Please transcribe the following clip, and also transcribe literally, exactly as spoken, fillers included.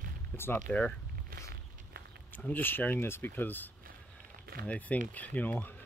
It's not there. I'm just sharing this because I think, you know,